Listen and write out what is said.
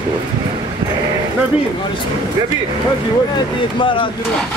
نبيل نبيل. هذه.